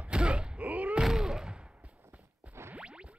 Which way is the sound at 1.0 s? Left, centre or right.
Centre.